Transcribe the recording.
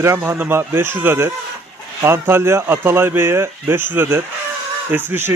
İrem Hanım'a 500 adet, Antalya Atalay Bey'e 500 adet, Eskişehir.